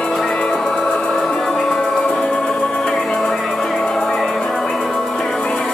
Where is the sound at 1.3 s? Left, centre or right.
Centre.